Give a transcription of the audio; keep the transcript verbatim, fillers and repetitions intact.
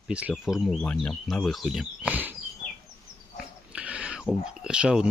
Після формування на виході. Ще одну.